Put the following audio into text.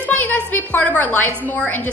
Just want you guys to be part of our lives more and just